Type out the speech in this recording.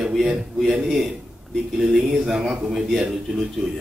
Buya ini dikelilingi sama komedian lucu-lucu ya.